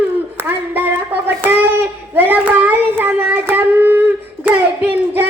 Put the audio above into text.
అందరికొకటై వెలవాలి సమాజం. జై భీమ్, జై.